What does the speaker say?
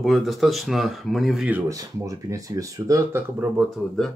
Достаточно маневрировать. Можно перенести вес сюда, так обрабатывать, да.